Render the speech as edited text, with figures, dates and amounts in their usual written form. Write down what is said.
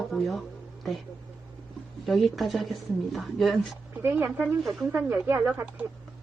고요. 네. 여기까지 하겠습니다. BJ 양차님 별풍선 10개 알로 하트.